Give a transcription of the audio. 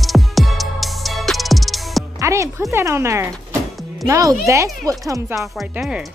I didn't put that on there. No, that's what comes off right there.